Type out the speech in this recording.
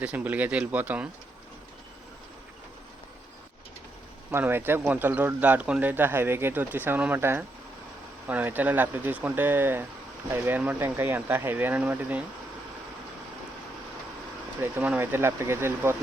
సింపుల్గా అయితే వెళ్ళిపోతాం. మనమైతే గుంతల రోడ్డు దాటుకుంటూ అయితే హైవేకి అయితే వచ్చేసాం అనమాట. మనమైతే ఇలా లెఫ్ట్ తీసుకుంటే హైవే అనమాట. ఇంకా ఎంత హైవే అనమాట ఇది. ఇప్పుడైతే మనమైతే లెఫ్ట్కి అయితే వెళ్ళిపోతున్నాం.